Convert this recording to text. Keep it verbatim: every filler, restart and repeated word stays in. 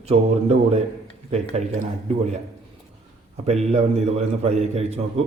ചോറിന്റെ കൂടെ ഒക്കെ കഴിക്കാൻ അടിപൊളിയാണ്. അപ്പോൾ എല്ലാവരും ഇതുപോലെ ഒന്ന് ഫ്രൈ ആക്കി കഴിച്ച് നോക്കൂ.